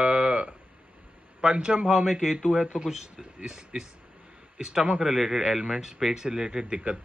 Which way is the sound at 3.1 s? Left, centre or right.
Right.